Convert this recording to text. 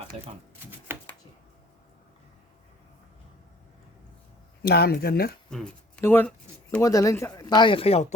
ใช้ก่อน นานเหมือนกันนะ อืม นึกว่าจะเล่นใต้เขย่า